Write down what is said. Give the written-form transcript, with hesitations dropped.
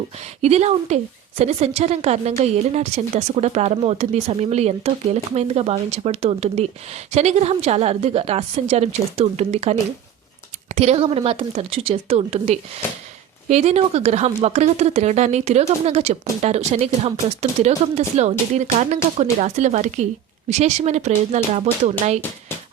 ఇదిలా ఉంటే శని సంచారం కారణంగా ఏలినాటి శని దశ కూడా ప్రారంభమవుతుంది. ఈ సమయంలో ఎంతో కీలకమైనదిగా భావించబడుతూ ఉంటుంది. శనిగ్రహం చాలా అరుదుగా రాశి సంచారం చేస్తూ ఉంటుంది, కానీ తిరోగమనం మాత్రం తరచూ చేస్తూ ఉంటుంది. ఏదైనా ఒక గ్రహం వక్రగతిలో తిరగడాన్ని తిరోగమనంగా చెప్పుకుంటారు. శనిగ్రహం ప్రస్తుతం తిరోగమన దశలో ఉంది. దీని కారణంగా కొన్ని రాశుల వారికి విశేషమైన ప్రయోజనాలు రాబోతూ ఉన్నాయి.